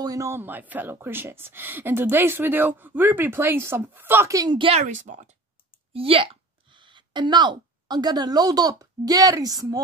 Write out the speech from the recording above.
Going on, my fellow Christians? In today's video, we'll be playing some fucking Garry's Mod. Yeah. And now, I'm gonna load up Garry's Mod.